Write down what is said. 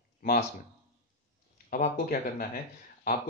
मास में। अब आपको क्या करना है, आपको